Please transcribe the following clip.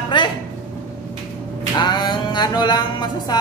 Pre. Ang ano lang masasabi.